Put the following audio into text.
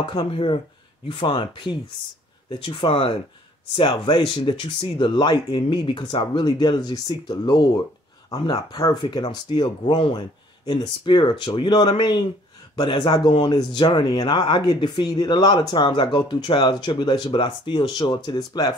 Come here, you find peace, that you find salvation, that you see the light in me because I really diligently seek the Lord. I'm not perfect and I'm still growing in the spiritual. You know what I mean? But as I go on this journey and I get defeated, a lot of times I go through trials and tribulation, but I still show up to this platform.